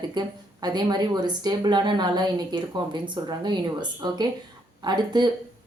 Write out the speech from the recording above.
இருக்குது. அதே மாதிரி ஒரு ஸ்டேபிளான நாளாக இன்றைக்கி இருக்கும் அப்படின்னு சொல்கிறாங்க யூனிவர்ஸ். ஓகே, அடுத்து.